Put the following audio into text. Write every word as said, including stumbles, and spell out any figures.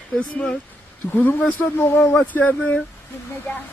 قسمت تو کدوم قسمت مقاومت کرده؟ نگه.